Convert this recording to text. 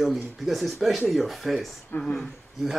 Me because especially your face. You have.